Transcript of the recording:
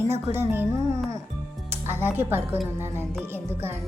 అయినా కూడా నేను అలాగే పడుకొని ఉన్నానండి. ఎందుకంటే.